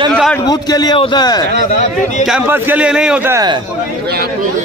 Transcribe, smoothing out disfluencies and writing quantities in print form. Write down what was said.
Card booth के लिए होता है, कैंपस के लिए नहीं होता है।